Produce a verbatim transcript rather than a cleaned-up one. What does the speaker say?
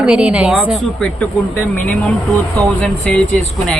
Very nice. Box పెట్టుకుంటే minimum two thousand sale చేసుకునే.